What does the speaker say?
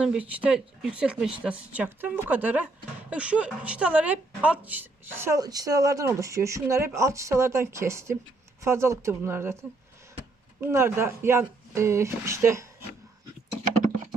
Bir çıta, yükseltme çıtası çaktım. Bu kadarı. Şu çıtalar hep alt çıtalardan oluşuyor. Şunları hep alt çıtalardan kestim. Fazlalıktı bunlar zaten. Bunlar da yan işte.